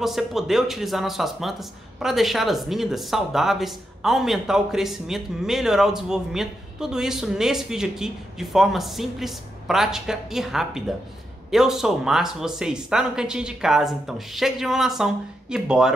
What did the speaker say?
Você poder utilizar nas suas plantas para deixá-las lindas, saudáveis, aumentar o crescimento, melhorar o desenvolvimento, tudo isso nesse vídeo aqui de forma simples, prática e rápida. Eu sou o Márcio, você está no Cantinho de Casa, então chega de enrolação e bora.